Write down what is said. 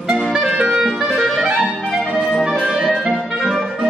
(no speech)